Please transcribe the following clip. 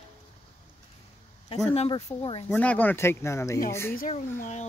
That's a number 4. We're not going to take none of these. No, these are wild.